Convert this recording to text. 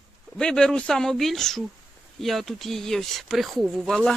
Виберу саму більшу, я тут її ось приховувала.